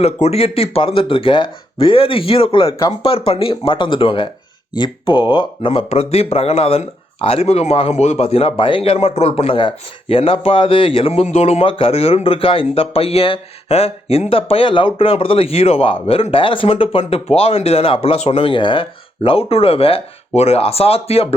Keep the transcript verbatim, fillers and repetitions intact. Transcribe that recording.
கொடியட்டி பறந்துட்டு இருக்க வேறு ஹீரோக்களை கம்பேர் பண்ணி மட்டம் தட்டுவாங்க. இப்போது நம்ம பிரதீப் ரங்கநாதன் அறிமுகமாகும் போது பார்த்தீங்கன்னா பயங்கரமாக ட்ரோல் பண்ணாங்க. என்னப்பா அது எலும்புந்தோலுமா கருகருன்னு இருக்கா இந்த பையன், இந்த பையன் லவ் டுடே படத்தில் ஹீரோவா, வெறும் டைரக்ஷன் மட்டும் பண்ணிட்டு போக வேண்டியதானே அப்படிலாம் சொன்னவங்க லவ் டுடேவை ஒரு அசாத்திய.